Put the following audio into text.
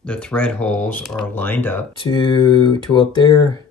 The thread holes are lined up. Two up there.